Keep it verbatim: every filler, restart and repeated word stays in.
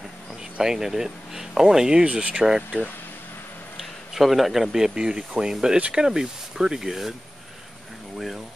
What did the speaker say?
I just painted it. I want to use this tractor. It's probably not going to be a beauty queen, but it's going to be pretty good. There's the wheel.